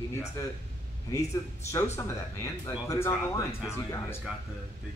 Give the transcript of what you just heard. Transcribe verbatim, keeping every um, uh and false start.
He needs Yeah. to he needs to show some of that, man. Like, put it on the Well, he's got line because he got it. He's got the, the